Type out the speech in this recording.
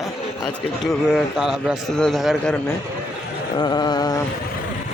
আজকে একটু তারা ব্যস্ততা থাকার কারণে।